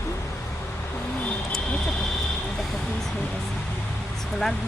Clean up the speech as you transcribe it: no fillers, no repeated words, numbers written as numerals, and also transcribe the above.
বুঝছো তো? দেখো পিস হয়ে গেছে ছোলার।